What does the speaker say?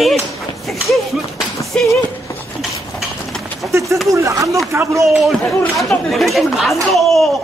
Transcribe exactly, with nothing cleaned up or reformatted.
Sí, sí, sí. ¡No te estés burlando, cabrón! ¡Te estés burlando! ¡Te estés burlando!